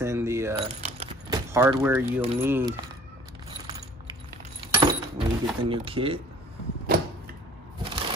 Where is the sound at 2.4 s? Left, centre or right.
Centre.